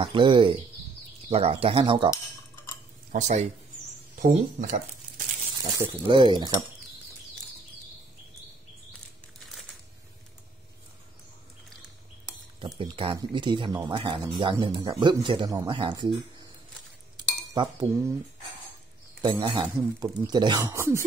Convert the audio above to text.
ากเลย แล้วก็จากนั้นเฮาก็เอาใส่ถุงนะครับ ตักใส่ถุงเลยนะครับ ก็เป๋นก๋านวิธีถนอมอาหารอย่างนึ่งนะครับ บ่ใจ้ถนอมอาหาร คือปรับปรุงแต่งอาหารหื้อมันจะได้